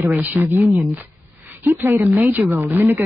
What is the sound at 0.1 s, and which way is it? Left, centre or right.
Speech, right.